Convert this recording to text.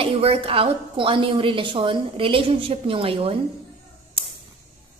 I-work out kung ano yung relationship nyo ngayon.